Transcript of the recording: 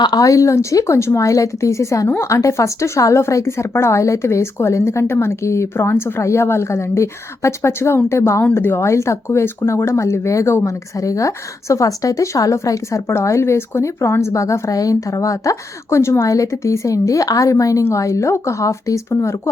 ఆ ఆయిల్లోంచి కొంచెం ఆయిల్ అయితే తీసేసాను. అంటే ఫస్ట్ షాలో ఫ్రైకి సరిపడా ఆయిల్ అయితే వేసుకోవాలి, ఎందుకంటే మనకి ప్రాన్స్ ఫ్రై అవ్వాలి కదండి. పచ్చి పచ్చిగా ఉంటే బాగుండదు. ఆయిల్ తక్కువ వేసుకున్నా కూడా మళ్ళీ వేగవు మనకి సరిగా. సో ఫస్ట్ అయితే షాలో ఫ్రైకి సరిపడా ఆయిల్ వేసుకొని ప్రాన్స్ బాగా ఫ్రై అయిన తర్వాత కొంచెం ఆయిల్ అయితే తీసేయండి. ఆ రిమైనింగ్ ఆయిల్లో ఒక half tea spoon వరకు